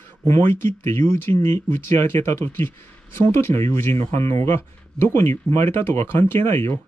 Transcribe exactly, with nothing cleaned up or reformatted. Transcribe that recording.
思い切って友人に打ち明けたとき、その時の友人の反応が、どこに生まれたとか関係ないよ。